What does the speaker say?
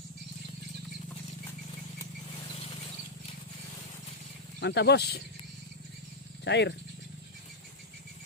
Mantap bos. Cair.